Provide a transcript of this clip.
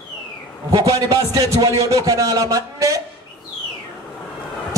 Mkwakwani Basket waliondoka na alama 4.